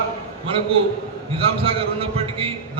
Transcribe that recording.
మనకు నిజాం సాగర్ ఉన్నప్పటికీ.